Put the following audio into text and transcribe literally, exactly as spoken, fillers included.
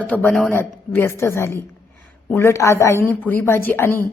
बनवण्यात व्यस्त झाली. उलट आज आईने पुरी भाजी आणि.